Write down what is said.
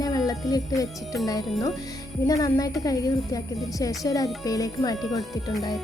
വെള്ളത്തിലിട്ട് വെച്ചിട്ടുണ്ടായിരുന്നു. ഇതിനെ നന്നായിട്ട് കഴുകി വൃത്തിയാക്കിയതിന് ശേഷം ഒരു അരിപ്പയിലേക്ക് മാറ്റി കൊടുത്തിട്ടുണ്ടായിരുന്നു.